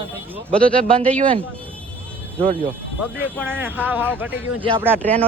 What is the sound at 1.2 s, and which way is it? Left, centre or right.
Speech, centre.